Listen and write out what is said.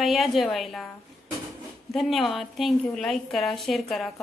या जेवायला. धन्यवाद, thank you. Like करा, शेअर करा.